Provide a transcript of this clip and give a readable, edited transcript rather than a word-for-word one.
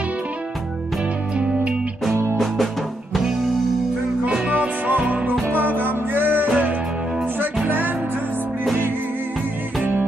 Tylko nocą dopada mnie przeklęty splin.